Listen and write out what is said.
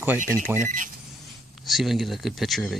Quiet pinpointer. See if I can get a good picture of it.